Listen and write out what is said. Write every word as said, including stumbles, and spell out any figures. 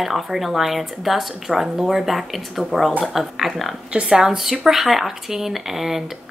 And offer an alliance, thus drawing Lore back into the world of Agnon. Just sounds super high octane and